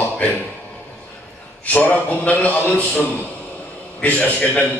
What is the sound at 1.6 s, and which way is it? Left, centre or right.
A man's voice, left.